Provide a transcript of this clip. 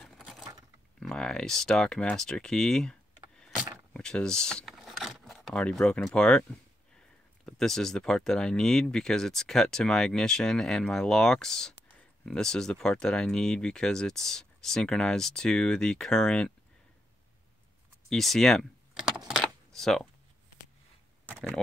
My stock master key, which is already broken apart. But this is the part that I need because it's cut to my ignition and my locks. And this is the part that I need because it's synchronized to the current ECM. So, in